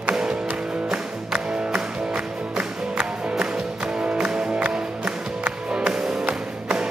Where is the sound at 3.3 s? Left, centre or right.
Right.